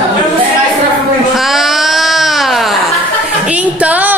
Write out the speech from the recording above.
Ah! Então,